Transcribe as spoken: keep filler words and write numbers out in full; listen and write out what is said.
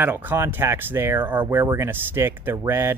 Metal contacts there are where we're gonna stick the red.